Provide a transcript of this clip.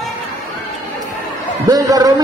Venga, Romero.